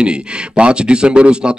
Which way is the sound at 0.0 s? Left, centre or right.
Right.